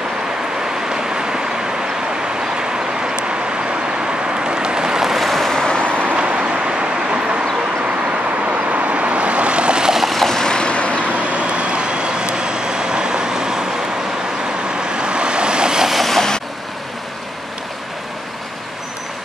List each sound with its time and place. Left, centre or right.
0.9 s vehicle: centre
4.5 s vehicle: right
5.1 s boat: centre
6.1 s vehicle: right
8.5 s vehicle: right
9.9 s vehicle: centre
10.4 s vehicle: left
11.2 s vehicle: right
14.8 s vehicle: right
15.9 s vehicle: centre